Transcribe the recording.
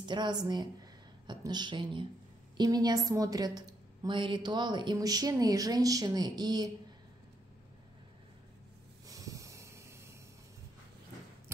Разные отношения. И меня смотрят мои ритуалы, и мужчины, и женщины, и